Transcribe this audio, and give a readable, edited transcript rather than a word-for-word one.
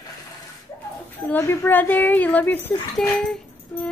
You love your brother? You love your sister? Yeah.